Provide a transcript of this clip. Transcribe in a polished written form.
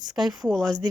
Скайфола з.